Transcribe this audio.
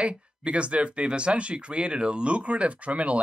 Because they've essentially created a lucrative criminal